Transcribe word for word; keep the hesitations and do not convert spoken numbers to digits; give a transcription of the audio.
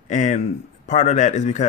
And part of that is because